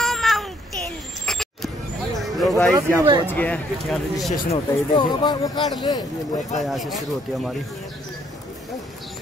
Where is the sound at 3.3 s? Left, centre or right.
Centre.